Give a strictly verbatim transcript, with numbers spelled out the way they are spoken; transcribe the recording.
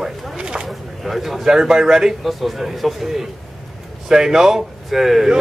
Is everybody ready? Say no.